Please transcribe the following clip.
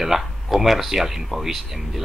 Adalah commercial invoice yang menjelaskan.